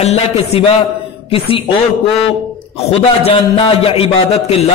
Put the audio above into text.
अल्लाह के सिवा किसी और को खुदा जानना या इबादत के।